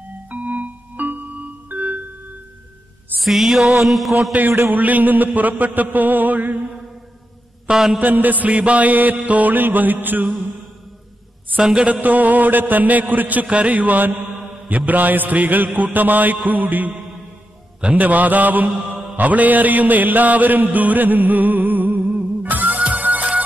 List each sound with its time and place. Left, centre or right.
0.3 s music: right
3.2 s a sound: centre
4.5 s mantra: right
7.6 s mantra: centre
8.0 s mantra: right
11.6 s a sound: right
11.9 s mantra: right
13.5 s a sound: right
14.7 s mantra: right
17.9 s mantra: right
22.4 s music: right
22.8 s music: right